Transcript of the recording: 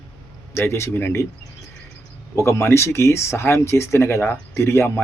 దయచేసి వినండి. ఒక మనిషికి సహాయం చేస్తేనే కదా తిరిగి ఆ.